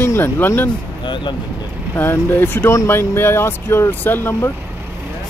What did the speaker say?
England, London? London, yeah. And if you don't mind, may I ask your cell number? Yeah.